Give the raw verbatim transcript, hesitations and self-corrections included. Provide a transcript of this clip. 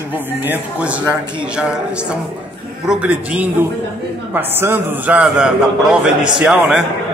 Desenvolvimento, coisas já que já estão progredindo, passando já da, da prova inicial, né?